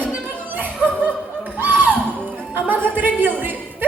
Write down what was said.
Неможливо. А Мага Теребілди.